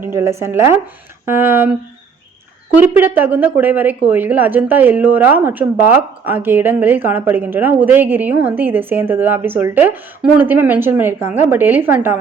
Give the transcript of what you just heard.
அப்படின்ற லெசனில். குறிப்பிடத்தகுந்த குடைவரை கோயில்கள் அஜந்தா, எல்லோரா மற்றும் பாக் ஆகிய இடங்களில் காணப்படுகின்றன. உதயகிரியும் வந்து இதை சேர்ந்தது தான் அப்படின்னு சொல்லிட்டு மூணுத்தையுமே மென்ஷன் பண்ணியிருக்காங்க. பட் எலிஃபண்டா